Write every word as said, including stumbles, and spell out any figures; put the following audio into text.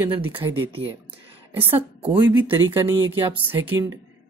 अंदर दिखाई देती है। ऐसा कोई भी तरीका नहीं है कि आप सेकंड।